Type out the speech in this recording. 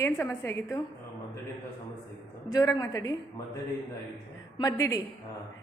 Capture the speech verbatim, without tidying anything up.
ಏನು ಸಮಸ್ಯೆ ಆಗಿತ್ತು? ಮದ್ದಡಿಯಿಂದ ಸಮಸ್ಯೆ ಆಗಿತ್ತು. ಜೋರಾಗಿ ಮಾತಾಡಿ. ಮದ್ದಡಿಯಿಂದ ಆಗಿತ್ತು. ಮದ್ದಿಡಿ. ಹಾಂ.